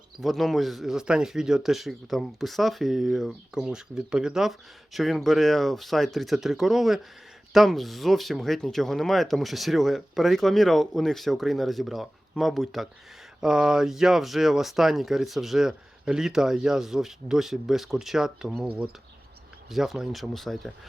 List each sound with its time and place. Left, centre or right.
0.2 s speech: centre